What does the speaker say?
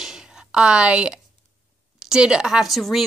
I did have to